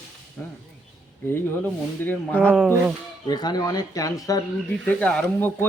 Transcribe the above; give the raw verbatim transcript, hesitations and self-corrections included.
হ্যাঁ, এই হলো মন্দিরের মাহাত্ম্য। এখানে অনেক ক্যান্সার রুগী থেকে আরম্ভ করে।